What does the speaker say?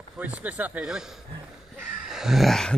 We split up here, do we?